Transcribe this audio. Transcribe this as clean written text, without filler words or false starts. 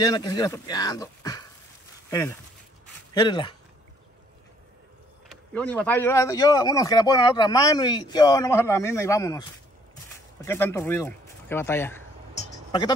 Hay que seguir torteando. Mírenla, mírenla. Yo ni batallo, yo unos que la ponen a la otra mano y yo nomás a la misma y vámonos. ¿Para qué tanto ruido? ¿Para qué batalla? ¿Para qué tanto?